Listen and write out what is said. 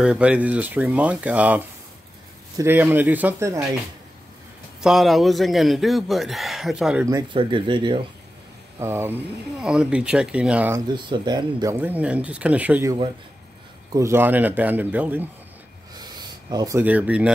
Everybody, this is Stream Monk. Today I'm going to do something I thought I wasn't going to do, but I thought it'd make for a good video. I'm going to be checking this abandoned building and just kind of show you what goes on in an abandoned building. Hopefully there'll be